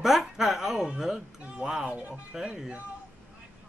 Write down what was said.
Backpack. Oh, wow. Okay.